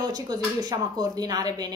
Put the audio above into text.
Così riusciamo a coordinare bene.